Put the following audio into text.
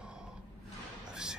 Of